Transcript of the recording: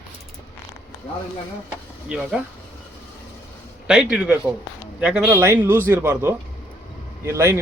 ಇವಾಗ ಟೈಟ್ ಇಡಬೇಕು ಅವು, ಯಾಕಂದ್ರೆ ಲೈನ್ ಲೂಸ್ ಇರಬಾರ್ದು. ಈ ಲೈನ್.